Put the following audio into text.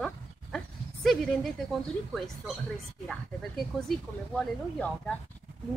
Se vi rendete conto di questo, respirate, perché così come vuole lo yoga,